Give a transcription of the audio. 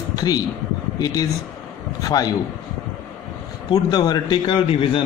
3, it is 5. Put the vertical division.